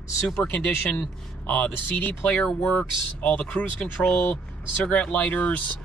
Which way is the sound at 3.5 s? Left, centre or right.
Left.